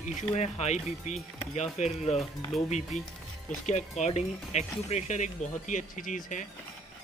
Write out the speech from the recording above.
Issue है high BP या फिर लो बीपी, उसके अकॉर्डिंग एक्यूप्रेशर एक बहुत ही अच्छी चीज़ है।